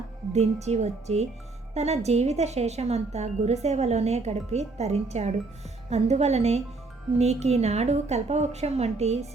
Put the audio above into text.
దించి వచ్చి తన జీవిత శేషమంతా గురుసేవలోనే గడిపి తరించాడు. అందువలనే నీకీనాడు కల్పవృక్షం వంటి.